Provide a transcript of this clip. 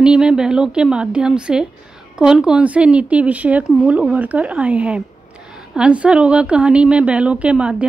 में बैलों के माध्यम से कौन कौन से नीति विषयक मूल उभर कर आए हैं? आंसर होगा, कहानी में बैलों के माध्यम।